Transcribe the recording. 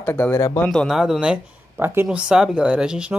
Galera, abandonado, né? Pra quem não sabe, galera, a gente não